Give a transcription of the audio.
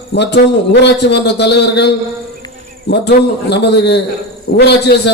மற்றும் ஊராட்சி மன்ற தலைவர்கள் மற்றும் நமது ஊராட்சியை.